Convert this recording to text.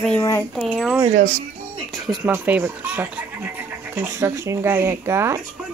Right there, just he's my favorite construction guy I got.